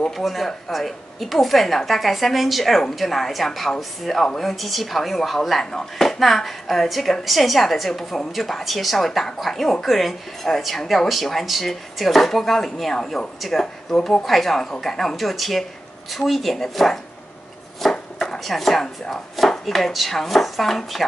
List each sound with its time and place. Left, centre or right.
0.1 s a woman's voice: centre
5.6 s a woman's voice: centre
17.8 s chopping: centre
18.2 s a woman's voice: centre